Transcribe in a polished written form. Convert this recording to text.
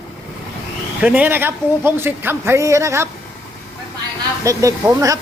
คืนนี้นะครับ ปูพงษ์สิทธิ์คำภีร์นะครับ ไปครับ เด็กๆผมนะครับ